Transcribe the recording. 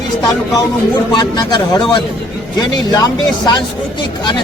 તાલુકાઓનું મૂળ પાટનગર હળવદ, જેની લાંબી સાંસ્કૃતિક અને